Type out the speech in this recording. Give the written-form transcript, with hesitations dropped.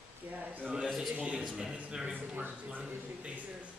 Yeah, So I mean, that's just holding it is very important. It's one of the things.